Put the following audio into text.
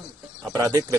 आपराधिक।